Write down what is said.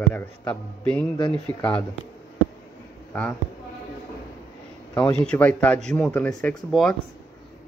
Galera, está bem danificado, tá? Então a gente vai estar desmontando esse Xbox.